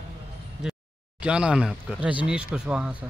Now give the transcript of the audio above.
क्या नाम है आपका? रजनीश कुशवाहा सर।